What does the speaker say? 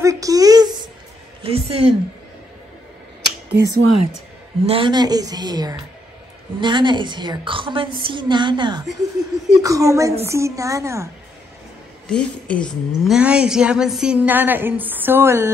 Keys, listen. Guess what? Nana is here. Nana is here. Come and see Nana. Come and see Nana. This is nice. You haven't seen Nana in so